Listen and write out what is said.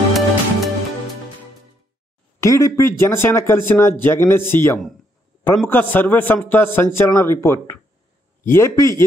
TDP Janasena కలిసిన జగనే CM. ప్రముఖ సర్వే సంస్థ సంచలన రిపోర్ట్. ఏపీ.